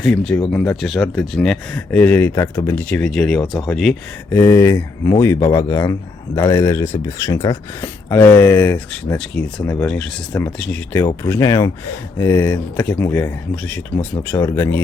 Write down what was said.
Wiem, czy oglądacie shorty, czy nie. Jeżeli tak, to będziecie wiedzieli, o co chodzi. Mój bałagan dalej leży sobie w skrzynkach, ale skrzyneczki, co najważniejsze, systematycznie się tutaj opróżniają. Tak jak mówię, muszę się tu mocno przeorganizować.